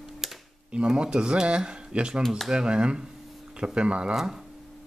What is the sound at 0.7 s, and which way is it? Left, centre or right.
Speech, centre.